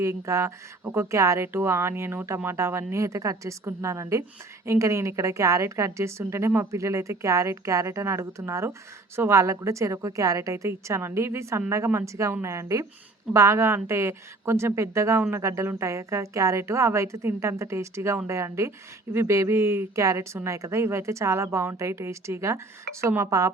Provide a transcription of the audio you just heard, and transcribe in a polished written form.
ఇంకా ఒక carrot, onion, టమాటా అవన్నీ అయితే కట్ చేసుకుంటున్నానండి. ఇంకా నేను ఇక్కడ క్యారెట్ కట్ చేస్తుంటేనే మా పిల్లలైతే క్యారెట్, క్యారెట్ అని అడుగుతున్నారు. సో, వాళ్ళకు కూడా చెరొక క్యారెట్ అయితే ఇచ్చానండి. ఇవి సన్నగా మంచిగా ఉన్నాయండి. బాగా అంటే కొంచెం పెద్దగా ఉన్న గడ్డలుంటాయి క్యారెట్, అవైతే తింటే అంత టేస్టీగా ఉండయండి. ఇవి బేబీ క్యారెట్స్ ఉన్నాయి కదా! ఇవైతే చాలా బాగుంటాయి టేస్టీగా. సో, మా పాప.